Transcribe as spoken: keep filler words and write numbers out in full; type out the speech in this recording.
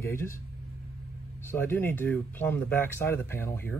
Gauges. So I do need to plumb the back side of the panel here.